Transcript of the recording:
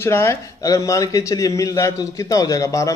रहा है, अगर मान के चलिए मिल रहा है तो कितना हो जाएगा, 12।